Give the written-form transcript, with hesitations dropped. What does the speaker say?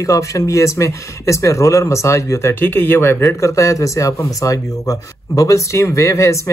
का ऑप्शन भी है इसमें। इसमें रोलर मसाज भी होता है, ठीक है, ये वाइब्रेट करता है तो वैसे आपका मसाज भी होगा। Bubble steam wave है इसमें।